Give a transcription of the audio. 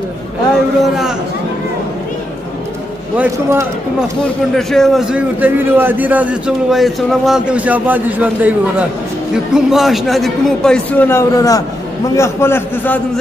ای وروره، وای کومه خور کونډه شوې وه، زوی ورته ویلي وه دې راځي څومره، وایي څومره مال ته اوس آباد دي ژوندی وروره. د کوم معاش نه، د کومو پیسو نه وروره، موږ خپل اقتصاد.